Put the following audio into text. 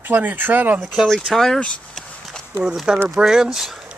Plenty of tread on the Kelly tires, one of the better brands.